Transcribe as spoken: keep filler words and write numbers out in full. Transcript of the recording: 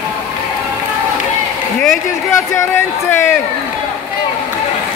Jedziesz, Gracjan, ręce!